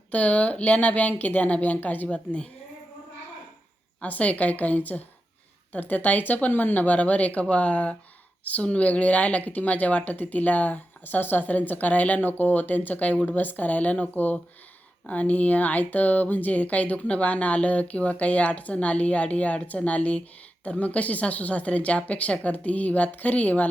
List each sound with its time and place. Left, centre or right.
0.1 s speech: left
2.0 s speech: left
4.0 s a woman's voice: left